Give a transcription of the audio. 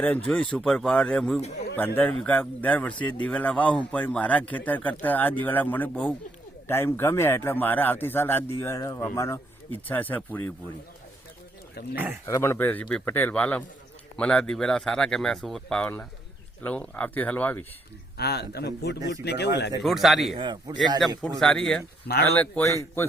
જોઈ super power એમ હું 15 વીઘા દર વર્ષે દિવેલા વાવું, પણ મારા ખેતર કરતાં આ દિવેલા મને બહુ ટાઈમ ગમે, એટલે મારા આવતી સાલ આ દિવેલા વાવવાનો ઈચ્છા છે પૂરી પૂરી. તમને? રમણભાઈ જીબી પટેલ, વાલમ. મને આ દિવેલા સારા ગમ્યા સુપર પાવરના, એટલે હું આવતી સાલ વાવીશ. હા, તમે ફૂટ બૂટ ને કેવું લાગે? ફ્રૂટ સારી છે. હા, ફૂટ સારી. એકદમ ફૂટ સારી છે અને કોઈ કોઈ.